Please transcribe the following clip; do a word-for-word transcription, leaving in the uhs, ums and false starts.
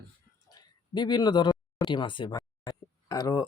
বিভিন্ন ধরনের আইটেম আছে ভাই। আরও।